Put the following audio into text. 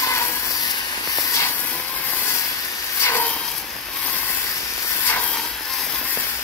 (no speech)